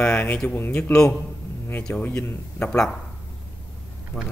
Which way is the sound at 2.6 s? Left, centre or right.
Centre.